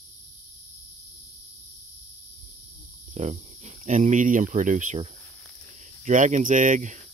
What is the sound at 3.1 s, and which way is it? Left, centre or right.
Speech, right.